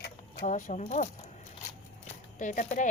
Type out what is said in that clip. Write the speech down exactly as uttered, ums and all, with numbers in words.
খাওয়া সম্ভব? তো এটা প্রায়।